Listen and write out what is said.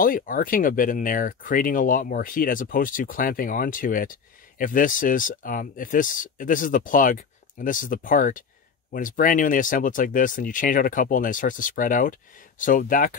Probably arcing a bit in there, creating a lot more heat as opposed to clamping onto it. If this is the plug and this is the part, when it's brand new and they assemble it's like this, then you change out a couple and then it starts to spread out. So that